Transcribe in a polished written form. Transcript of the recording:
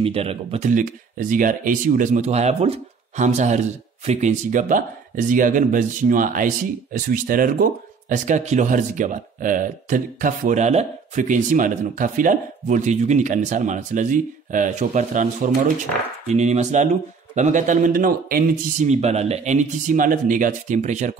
የሚደረገው በትልቅ እዚህ ጋር AC 220 ቮልት 50 hertz frequency ገባ። እዚህ ጋር ግን በዚህኛዋ IC switch ተደርጎ እስከ kilohertz ይገባል። ከፍ ወዳለ frequency ማለት ነው። ከፍ ይላል፣ ቮልቴጁ ግን ይቀንሳል ማለት። ስለዚህ chopper transformer ኦች ይህንን ይመስላሉ። በመቀጠል ምንድነው NTC የሚባል አለ። NTC ማለት negative temperature።